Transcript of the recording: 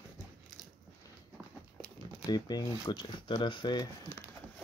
Tapping कुछ इस तरह से।